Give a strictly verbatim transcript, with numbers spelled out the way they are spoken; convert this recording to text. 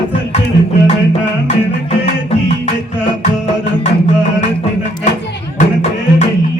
வாசல் பெருக்க வேண்டாம், விளக்கேத்தி வச்சா போதும் தங்காரத்தினங்கள் உனக்கு. வெள்ளி.